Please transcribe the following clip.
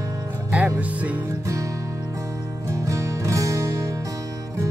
I've ever seen.